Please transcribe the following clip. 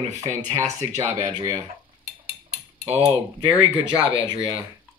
A fantastic job, Adria. Oh, very good job, Adria.